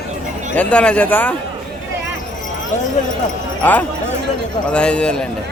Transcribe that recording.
ఎంతనా జత? 15,000 అండి.